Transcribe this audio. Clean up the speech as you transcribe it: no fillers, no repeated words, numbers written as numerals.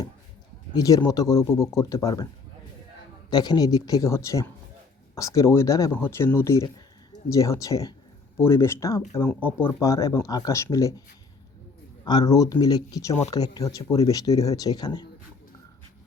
নিজের মতো করে উপভোগ করতে পারবেন। দেখেন এই দিক থেকে হচ্ছে আজকের ওয়েদার এবং হচ্ছে নদীর যে হচ্ছে পরিবেশটা এবং অপর পার এবং আকাশ মিলে আর রোদ মিলে কি চমৎকার একটি হচ্ছে পরিবেশ তৈরি হয়েছে এখানে।